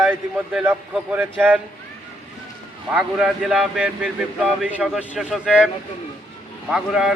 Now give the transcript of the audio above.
ইতিমধ্যে লক্ষ্য করেছেন, মাগুরা জেলা বিএনপির বিপ্লবী সদস্য সচিব, মাগুরার।